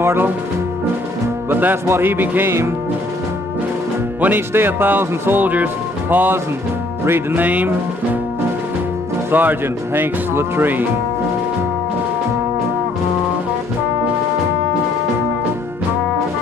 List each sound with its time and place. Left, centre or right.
0.0 s music: right
1.5 s speech: right
4.2 s speech: right
9.3 s speech: right